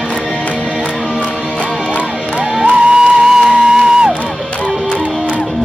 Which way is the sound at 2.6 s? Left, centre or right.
Right.